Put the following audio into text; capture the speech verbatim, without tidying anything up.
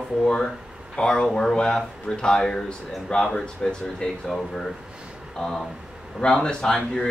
Four, Carl Werwath retires and Robert Spitzer takes over. Um, around this time period,